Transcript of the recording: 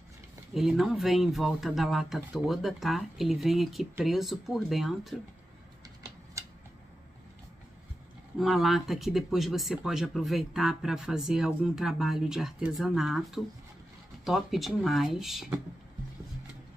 Ele não vem em volta da lata toda, tá? Ele vem aqui preso por dentro. Uma lata que depois você pode aproveitar para fazer algum trabalho de artesanato. Top demais.